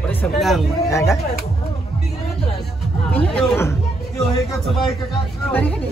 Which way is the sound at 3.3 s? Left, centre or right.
Centre.